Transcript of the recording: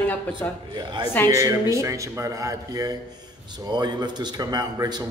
Up with the IPA, it'll be sanctioned by the IPA. So all you lifters come out and break some.